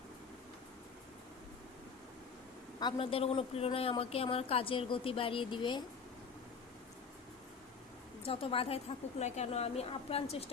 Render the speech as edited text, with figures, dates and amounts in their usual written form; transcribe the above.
আপনাদের অনুপ্রেরণায় আমাকে আমার কাজের গতি বাড়িয়ে দিবে। যত বাধাই থাকুক না কেন আমি আপ্রাণ চেষ্টা।